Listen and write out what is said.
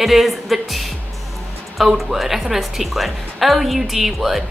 It is the Oud Wood. I thought it was teak wood. O-U-D wood.